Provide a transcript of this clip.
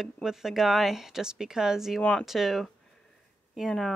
with the guy just because you want to, you know.